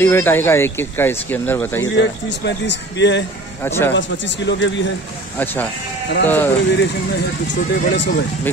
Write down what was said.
Wait आएगा एक एक का इसके अंदर बताइए। 30-35 भी है। अच्छा, पास 25 किलो के भी है। अच्छा, तो पूरे वेरिएशन में है, कुछ छोटे बड़े सब है।